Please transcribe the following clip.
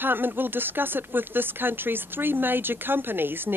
Department will discuss it with this country's three major companies.